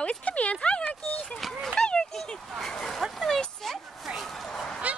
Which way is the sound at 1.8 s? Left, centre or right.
Centre.